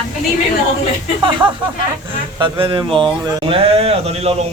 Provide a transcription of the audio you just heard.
นี่ไม่มองเลย ทัดไม่ได้มองเลยแล้วตอนนี้เราลง